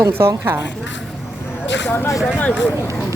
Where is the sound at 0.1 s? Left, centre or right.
Right.